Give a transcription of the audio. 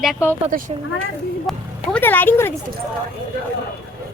দেখো কত সুন্দর। লাইটিং করে দিচ্ছি।